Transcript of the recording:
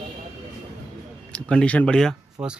तो कंडीशन बढ़िया, फर्स्ट।